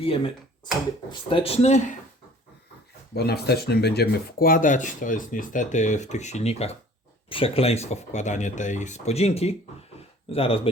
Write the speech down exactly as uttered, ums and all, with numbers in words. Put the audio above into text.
Bijemy sobie wsteczny, bo na wstecznym będziemy wkładać. To jest niestety w tych silnikach przekleństwo wkładanie tej spodzinki. Zaraz.